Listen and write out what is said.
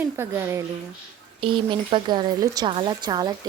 మినపగారెలు. ఈ మినపగారెలు చాలా చాలా.